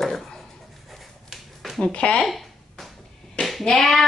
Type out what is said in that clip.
Okay. Now